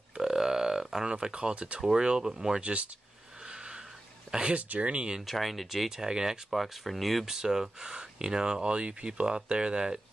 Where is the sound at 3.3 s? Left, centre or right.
Right.